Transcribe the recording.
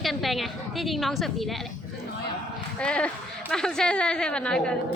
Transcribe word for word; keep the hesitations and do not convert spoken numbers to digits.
เกินไปไง ที่จริงน้องเสิร์ฟดีแล้วแหละ เออใช่ใช่ใช่มันน้อยเกิน